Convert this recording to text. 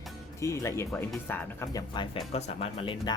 ที่ละเอียดกว่า MP3 นะครับ อย่างไฟล์ FLAC ก็สามารถมาเล่นได้